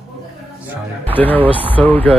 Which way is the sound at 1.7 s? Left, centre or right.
Centre.